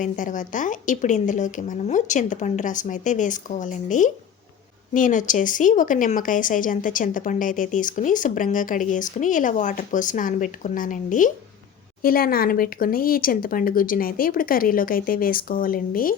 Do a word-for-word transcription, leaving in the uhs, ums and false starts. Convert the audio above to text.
తర్వాత ఇప్పుడు ఇందులోకి మనము చింతపండు రసం అయితే వేసుకోవాలండి. నేను వచ్చేసి ఒక నిమ్మకాయ సైజ్ అంత చింతపండు అయితే తీసుకుని శుభ్రంగా కడిగేసుకుని ఇలా వాటర్ పోసి నానబెట్టుకున్నానండి. ఇలా నానబెట్టుకున్న ఈ చింతపండు గుజ్జునైతే ఇప్పుడు కర్రీలోకి అయితే వేసుకోవాలండి.